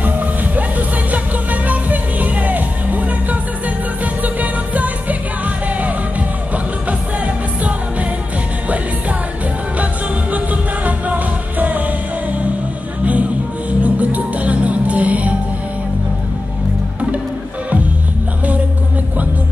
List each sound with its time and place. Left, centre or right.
0.0 s music: right
6.5 s music: right
10.3 s music: right
13.0 s music: right